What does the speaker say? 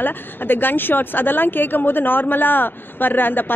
அந்த கன் ஷாட்ஸ் அதெல்லாம் கேட்கும் போது நார்மலாக வர்ற அந்த